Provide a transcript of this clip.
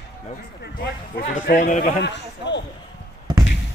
No. Goes for the corner again.